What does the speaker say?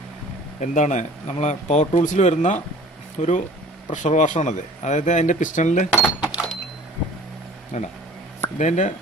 എന്താണ് നമ്മളെ പവർ ടൂൾസിൽ വരുന്ന ഒരു പ്രഷർ വാഷറാണത്. അതായത് അതിന്റെ പിസ്റ്റണിൽ വേണ്ട, ഇതിന്റെ.